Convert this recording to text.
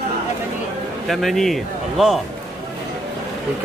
80. الله.